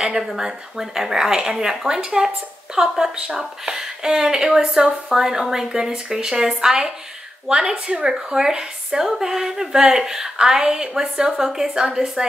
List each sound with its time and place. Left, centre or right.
0.4 s a woman's voice: centre